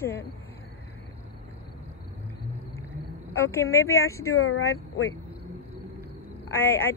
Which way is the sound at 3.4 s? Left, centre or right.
Centre.